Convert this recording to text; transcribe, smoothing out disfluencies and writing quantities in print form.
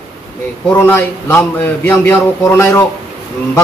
Koronai, lam biyang biyang rok koronai rok.